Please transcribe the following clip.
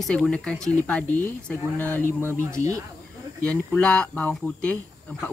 Saya gunakan cili padi, saya guna 5 biji. Yang ni pula bawang putih 4.